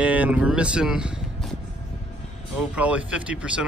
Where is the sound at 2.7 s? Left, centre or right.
Centre.